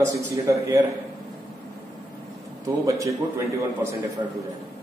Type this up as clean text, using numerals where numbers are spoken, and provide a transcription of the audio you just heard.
6 litre air है तो बच्चे को 21% FiO2 जाएगा।